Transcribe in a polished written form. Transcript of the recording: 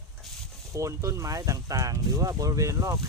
โคนต้นไม้ต่างๆ หรือว่าบริเวณรอบ